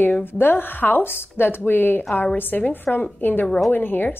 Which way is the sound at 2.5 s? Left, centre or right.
Left.